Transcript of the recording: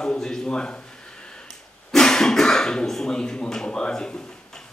20 de ani. Adică o sumă infimă în comparație cu